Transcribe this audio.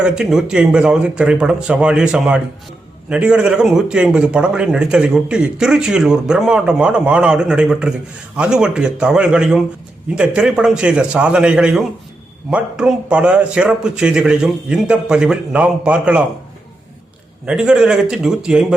திலகத்தின் 150வது திரைப்படம் சவாலே சமாளி. நடிகர் திலகம் 150 படங்களில் நடித்ததையொட்டி திருச்சியில் ஒரு பிரம்மாண்டமான மாநாடு நடைபெற்றது. அது பற்றிய தகவல்களையும் இந்த திரைப்படம் செய்த சாதனைகளையும் மற்றும் பல சிறப்பு செய்திகளையும் இந்த பதிவில் நாம் பார்க்கலாம். நடிகர் திலகத்தின் 150.